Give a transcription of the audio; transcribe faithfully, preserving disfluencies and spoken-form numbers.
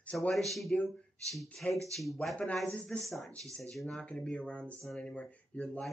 So what does she do? She takes, she weaponizes the son. She says, you're not gonna be around the son anymore. Your life.